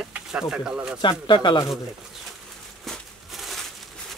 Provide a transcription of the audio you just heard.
চারটা কালার আছে, চারটা কালার হবে।